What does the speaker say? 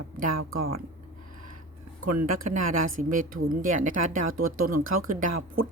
ดาวก่อน คนลัคนาราศีเมถุนเนี่ยนะคะ ดาวตัวตนของเขาคือดาวพุธ